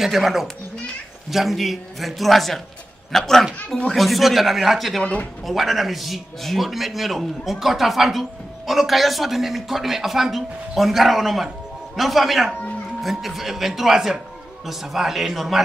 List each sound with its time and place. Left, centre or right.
0.0 s a man's voice: centre
5.0 s speech: left
5.4 s a man's voice: centre